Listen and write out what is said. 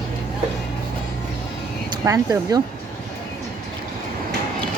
หวานเติบอยู่